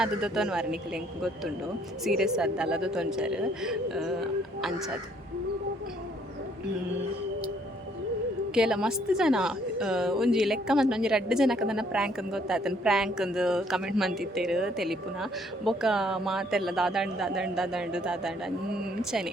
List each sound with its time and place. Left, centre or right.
0.0 s a woman's voice: centre
2.0 s a woman's voice: centre
8.5 s a woman's voice: centre